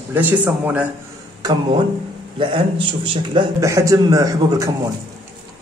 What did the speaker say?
وليش يسمونه كمون؟ لأن شوف شكله بحجم حبوب الكمون.